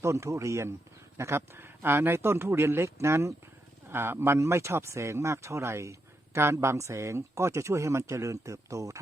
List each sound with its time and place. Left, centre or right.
0.0 s speech: right